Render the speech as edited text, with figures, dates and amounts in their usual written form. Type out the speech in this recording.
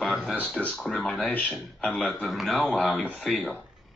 About this discrimination and let them know how you feel.